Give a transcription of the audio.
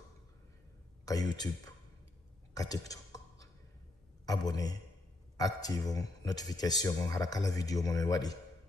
Ka YouTube, ka TikTok. Abonné, active on notification on, hara kala vidéo mo mi waɗi.